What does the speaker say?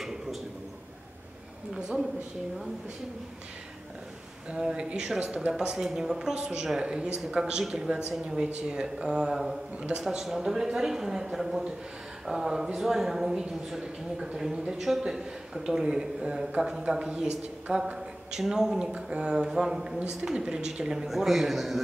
Вопрос не могу. Газоны посеяны, ладно, спасибо. Еще раз тогда последний вопрос уже. Если как житель вы оцениваете достаточно удовлетворительно этой работы, визуально мы видим все-таки некоторые недочеты, которые как-никак есть. Как чиновник, вам не стыдно перед жителями города? Какие именно?